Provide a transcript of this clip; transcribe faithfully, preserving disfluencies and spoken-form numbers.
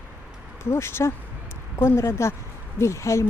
Площа Конрада Вільгельма.